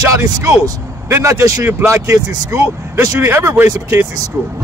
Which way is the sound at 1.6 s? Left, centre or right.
Right.